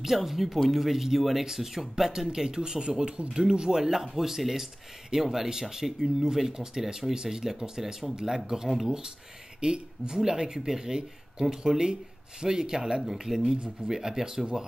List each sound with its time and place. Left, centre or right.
0.0 s speech: centre; by 3.8 s right
3.8 s speech: centre
9.6 s speech: right